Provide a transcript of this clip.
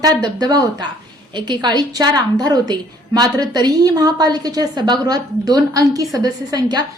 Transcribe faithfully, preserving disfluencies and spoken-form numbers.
दबदबा होता. एकेकाळी चार आमदार होते, मात्र तरीही महापालिकेच्या सभागृहात दोन अंकी सदस्य संख्या.